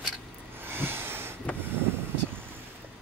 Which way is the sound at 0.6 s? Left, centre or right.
Right.